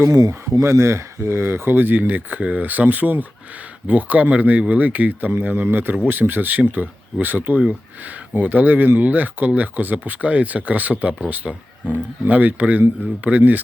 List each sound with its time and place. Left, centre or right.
0.0 s speech: right
5.6 s speech: right